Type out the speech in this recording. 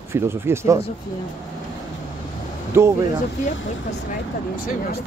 Filosofia e storia. Filosofia. Dove Filosofia poi costretta ad insegnare.